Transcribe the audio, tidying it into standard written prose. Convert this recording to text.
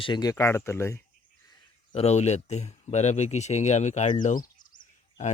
शेंगे काढतलंय, रवलेत ते बऱ्यापैकी शेंगे आम्ही काढलो.